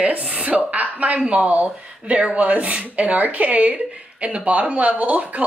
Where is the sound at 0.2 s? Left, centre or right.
Right.